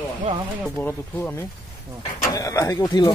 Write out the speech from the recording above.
মই অহা নাই, ওপৰত উঠো আমি। লাহেকৈ উঠি লওঁ।